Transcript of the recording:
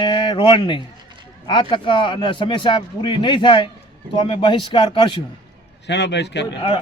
રોડની આ તક અને સમસ્યા પૂરી નહીં થાય તો અમે બહિષ્કાર કરશું. શેનો બહિષ્કાર?